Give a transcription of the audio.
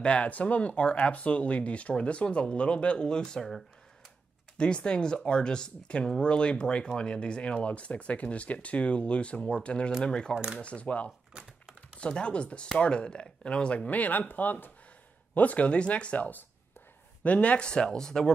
Bad. Some of them are absolutely destroyed. This one's a little bit looser. These things are just, can really break on you, these analog sticks. They can just get too loose and warped, and there's a memory card in this as well. So that was the start of the day. And I was like, man, I'm pumped. Let's go to these Nexcells. The Nexcells that were